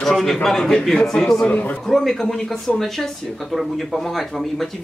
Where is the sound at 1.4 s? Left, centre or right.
Left.